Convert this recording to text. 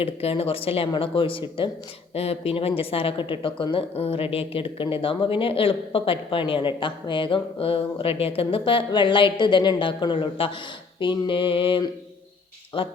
എടുക്കുകയാണ്. കുറച്ച് ലെമണൊക്കെ ഒഴിച്ചിട്ട് പിന്നെ പഞ്ചസാര ഒക്കെ ഇട്ടിട്ടൊക്കെ ഒന്ന് റെഡിയാക്കി എടുക്കേണ്ടത്. ഇതാകുമ്പോൾ പിന്നെ എളുപ്പ പണിയാണ് കേട്ടോ, വേഗം റെഡിയാക്കുക. ഇന്നിപ്പോൾ വെള്ളമായിട്ട് ഇതന്നെ ഉണ്ടാക്കണുള്ളൂ കേട്ടോ. പിന്നെ.